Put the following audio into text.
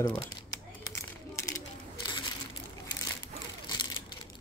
Var.